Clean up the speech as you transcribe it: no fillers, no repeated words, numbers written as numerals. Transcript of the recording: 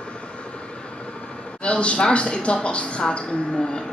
Wel de zwaarste etappe als het gaat om.